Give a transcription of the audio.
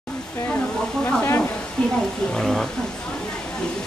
他们活泼好动，对外界充满好奇，也。